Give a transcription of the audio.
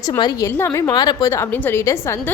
மாதிரி எல்லாமே மாறப்போகுது அப்படின்னு சொல்லிட்டு சந்தோஷ்.